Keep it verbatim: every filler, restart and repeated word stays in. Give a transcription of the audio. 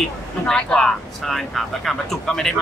ลูกเล็กกว่าใช่ครับและการประจุก็ไม่ได้